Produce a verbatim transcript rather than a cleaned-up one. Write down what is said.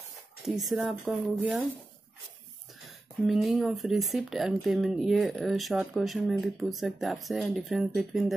तीसरा आपका हो गया meaning of receipt and payment. ये शॉर्ट क्वेश्चन में भी पूछ सकते हैं आपसे, difference between the.